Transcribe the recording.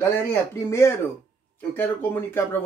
Galerinha, primeiro eu quero comunicar para